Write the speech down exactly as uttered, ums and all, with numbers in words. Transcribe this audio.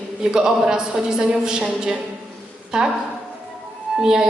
Jego obraz chodzi za nią wszędzie. Tak? Mijają.